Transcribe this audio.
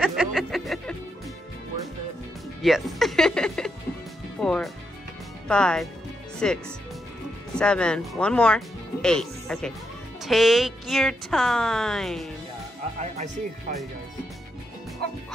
Worth it. Yes. 4, 5, 6, 7. One more. 8. Okay. Take your time. Yeah, I see how you guys.